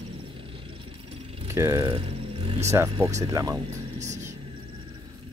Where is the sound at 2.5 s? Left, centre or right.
Right.